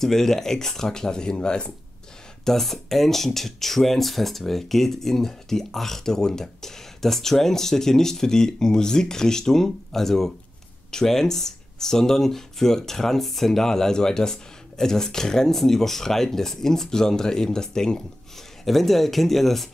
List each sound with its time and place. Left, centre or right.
0.0 s speech: centre
2.4 s speech: centre